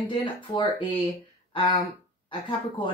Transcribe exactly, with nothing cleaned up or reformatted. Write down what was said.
Ending for a um a Capricorn.